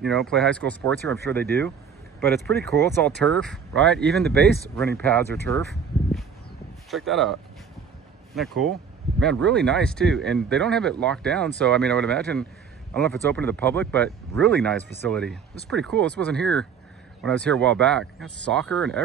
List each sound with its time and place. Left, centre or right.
0.0 s speech: centre
6.9 s speech: centre
8.4 s speech: centre